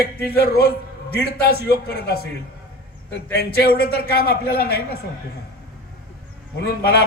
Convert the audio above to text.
व्यक्ती जर रोज 1.5 तास योग करत असेल तर त्यांच्या एवढं तर काम आपल्याला नाही ना सोपं. म्हणून मला.